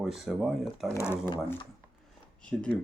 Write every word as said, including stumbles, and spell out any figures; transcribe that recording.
Ой, сивая тая зозуленька. Щедрівка.